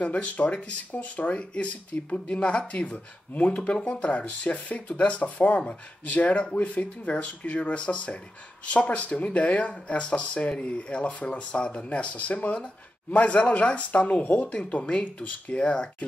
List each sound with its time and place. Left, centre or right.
0.0 s speech: left